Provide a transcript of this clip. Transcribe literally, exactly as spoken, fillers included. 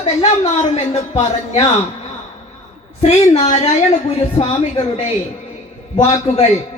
അതെല്ലാം മാറുമെന്ന് പറഞ്ഞ ശ്രീനാരായണ ഗുരു സ്വാമികളുടെ വാക്കുകൾ.